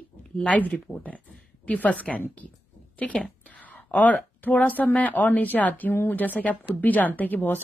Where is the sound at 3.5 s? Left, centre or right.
Left.